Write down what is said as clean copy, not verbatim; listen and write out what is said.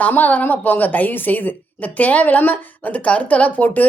சமாதானமாக போங்க தயவு செய்து. இந்த தேவையில்லாமல் வந்து கருத்தெல்லாம் போட்டு.